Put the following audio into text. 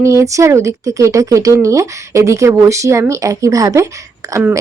নিয়েছি, আর ওদিক থেকে এটা কেটে নিয়ে এদিকে বসিয়ে আমি একইভাবে।